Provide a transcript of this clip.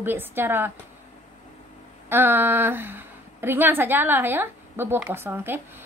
Secara ringan sajalah ya, berbuah kosong, okey.